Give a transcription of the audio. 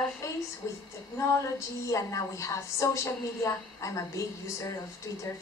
Interface with technology, and now we have social media. I'm a big user of Twitter.